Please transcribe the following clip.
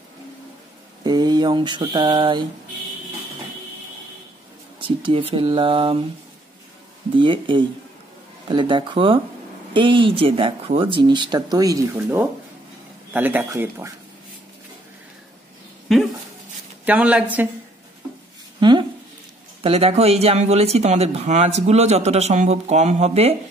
এই অংশটাই চিটিয়ে ফেললাম, দিয়ে এই, তাহলে দেখো এই যে দেখো জিনিসটা তৈরি হলো। তাহলে দেখো এরপর কেমন লাগছে? তাহলে দেখো এই যে আমি বলেছি তোমাদের ভাঁজগুলো যতটা সম্ভব কম হবে।